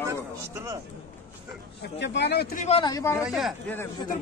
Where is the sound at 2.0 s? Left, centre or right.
Left.